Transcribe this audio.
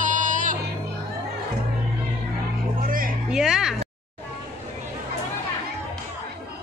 Ya.